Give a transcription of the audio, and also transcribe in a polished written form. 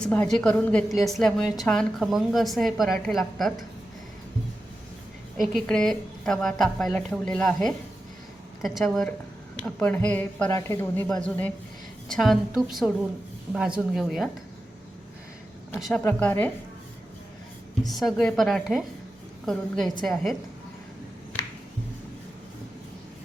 भाजी करून घेतली असल्यामुळे छान खमंग असे हे पराठे लागतात. एकीकडे तवा तापायला ठेवलेला आहे, त्याच्यावर आपण हे पराठे दोन्ही बाजूने छान तूप सोडून भाजून घेऊयात. अशा प्रकारे सगळे पराठे करून घ्यायचे आहेत.